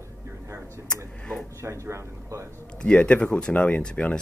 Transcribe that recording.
You're inheriting here? A lot of change around in the players. Yeah, difficult to know, Ian, to be honest.